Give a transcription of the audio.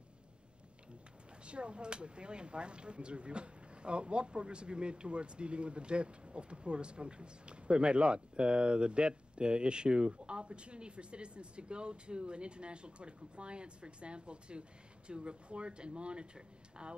Cheryl Hogue with Daily Environment Review. What progress have you made towards dealing with the debt of the poorest countries? We've made a lot. The debt issue. Opportunity for citizens to go to an international court of compliance, for example, to report and monitor.